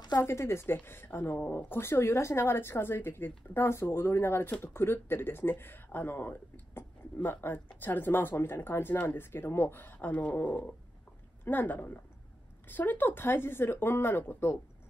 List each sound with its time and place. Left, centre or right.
0.2 s a woman's voice: left